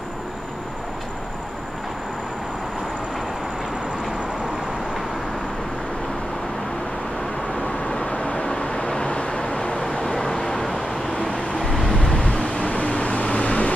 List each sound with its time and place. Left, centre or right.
8.0 s vehicle: left; by 10.8 s centre
11.6 s vehicle: centre
12.0 s vehicle: left